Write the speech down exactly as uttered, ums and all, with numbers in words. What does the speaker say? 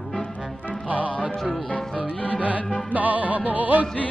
下中水田那么。